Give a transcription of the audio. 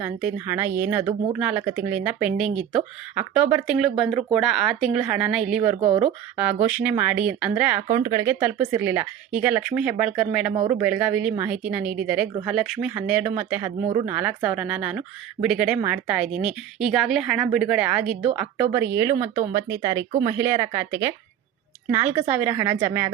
ಕಂತಿನ ಹಣ ಏನದು 3-4 ತಿಂಗಳಿಂದ ಪೆಂಡಿಂಗ್ ಇತ್ತು. ಅಕ್ಟೋಬರ್ ತಿಂಗ್ಳಿಗೆ ಬಂದರೂ ಕೂಡ ಆ ತಿಂಗಳ ಹಣನ ಇಲ್ಲಿವರೆಗೂ ಅವರು ಘೋಷಣೆ ಮಾಡಿ, ಅಂದರೆ ಅಕೌಂಟ್ಗಳಿಗೆ ತಲುಪಿಸಿರಲಿಲ್ಲ. ಈಗ ಲಕ್ಷ್ಮೀ ಹೆಬ್ಬಾಳ್ಕರ್ ಮೇಡಮ್ ಅವರು ಬೆಳಗಾವಿಲಿ ಮಾಹಿತಿನ ನೀಡಿದ್ದಾರೆ. ಗೃಹಲಕ್ಷ್ಮಿ 12 ಮತ್ತು 13 4,000ನ ನಾನು ಬಿಡುಗಡೆ ಮಾಡ್ತಾ ಇದ್ದೀನಿ. ಈಗಾಗಲೇ ಹಣ ಬಿಡುಗಡೆ ಆಗಿದ್ದು, ಅಕ್ಟೋಬರ್ 7 ಮತ್ತು 9ನೇ ತಾರೀಕು ಮಹಿಳೆಯರ ಖಾತೆಗೆ 4,000 ಹಣ ಜಮೆ.